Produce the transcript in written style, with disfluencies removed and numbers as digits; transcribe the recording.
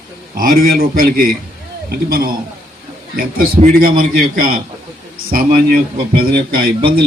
6,000 రూపాయలకి అంటే మనం ఎంత స్పీడ్గా మనకి యొక్క సామాన్య ప్రజల యొక్క ఇబ్బందులు.